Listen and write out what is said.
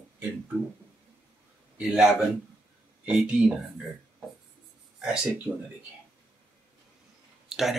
into 11 1800 ऐसे क्यों न लिखें?